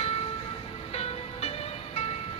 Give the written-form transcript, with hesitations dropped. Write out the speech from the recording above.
(no speech)